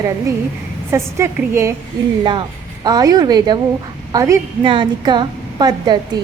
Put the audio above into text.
ರಲ್ಲಿ ಶಸ್ತ್ರಕ್ರಿಯೆ ಇಲ್ಲ. ಆಯುರ್ವೇದವು ಅವೈಜ್ಞಾನಿಕ ಪದ್ಧತಿ.